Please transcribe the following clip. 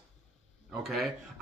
Okay?